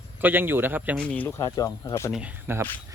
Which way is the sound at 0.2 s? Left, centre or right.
Centre.